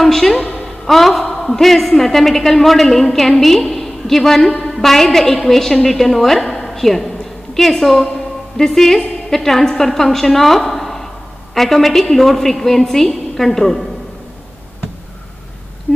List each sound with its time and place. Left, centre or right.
0.0 s a woman's voice: centre
0.4 s a sound: left
0.8 s a woman's voice: centre